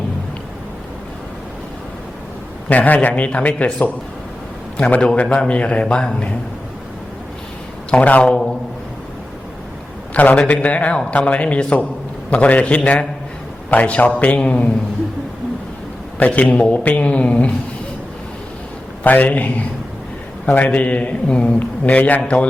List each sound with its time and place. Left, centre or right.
2.6 s a man's voice: left
7.9 s a man's voice: left
10.2 s a man's voice: left
16.1 s a man's voice: left
19.0 s a man's voice: left